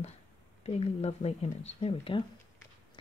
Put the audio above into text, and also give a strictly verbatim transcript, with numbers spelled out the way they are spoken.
Big lovely image. There we go.